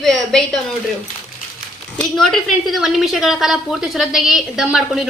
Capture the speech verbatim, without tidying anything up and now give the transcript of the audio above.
ಬೇಯ್ತಾವ ನೋಡ್ರಿ ಅವು. ಈಗ ನೋಡ್ರಿ ಫ್ರೆಂಡ್ಸ್, ಇದು ಒಂದ್ ನಿಮಿಷಗಳ ಕಾಲ ಪೂರ್ತಿ ಚಲೋತ್ನಾಗಿ ದಮ್ ಮಾಡ್ಕೊಂಡು.